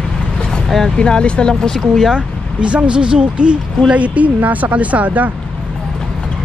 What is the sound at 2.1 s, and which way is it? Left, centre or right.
Speech, right.